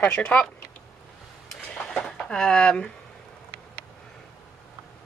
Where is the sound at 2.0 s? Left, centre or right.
Centre.